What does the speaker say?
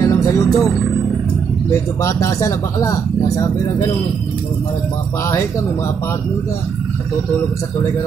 Alam sa YouTube. Medyo bata siya na bakla. Nasabi na gano'n, mga bahay ka, may mga apartment ka, matutulog ka sa tulay ka.